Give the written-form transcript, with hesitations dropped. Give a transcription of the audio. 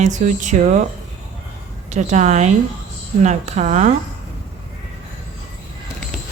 င်စုချွတ်တတိုင်နှစ်ခါ။